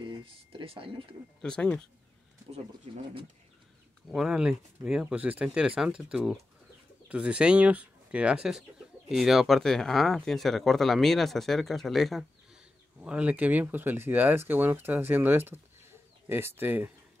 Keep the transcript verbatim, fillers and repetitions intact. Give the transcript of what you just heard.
Es tres años, creo. Tres años. Pues aproximadamente. Órale, mira, pues está interesante tu, tus diseños que haces. Y luego aparte, ah, tiene, se recorta la mira, se acerca, se aleja. Órale, qué bien, pues felicidades, qué bueno que estás haciendo esto. Este,